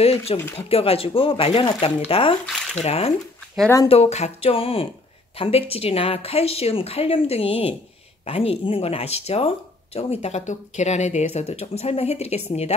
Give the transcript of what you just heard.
좀 벗겨가지고 말려놨답니다. 계란도 각종 단백질이나 칼슘, 칼륨 등이 많이 있는 건 아시죠? 조금 이따가 또 계란에 대해서도 조금 설명해 드리겠습니다.